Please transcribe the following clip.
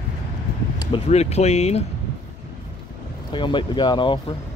But it's really clean. I think I'll make the guy an offer.